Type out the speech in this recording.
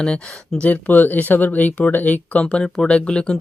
মানে যে এইসবের এই কোম্পানির প্রোডাক্টগুলো কিন্তু।